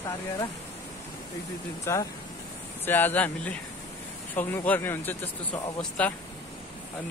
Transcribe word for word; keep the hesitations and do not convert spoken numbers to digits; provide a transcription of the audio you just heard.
चार एघार एक दुई तिन चार चाहिँ आज हामीले सक्नुपर्ने हुन्छ, त्यस्तो छ अवस्था। अनि।